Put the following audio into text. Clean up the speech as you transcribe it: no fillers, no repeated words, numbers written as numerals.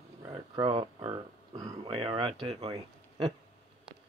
Right across, or well, right that way.